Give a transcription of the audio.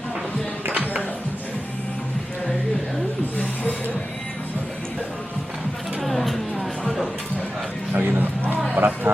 여기는 마라탕.